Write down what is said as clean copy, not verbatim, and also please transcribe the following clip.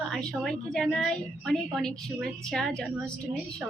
আর সবাইকে জানাই অনেক অনেক শুভেচ্ছা জন্মাষ্টমীর।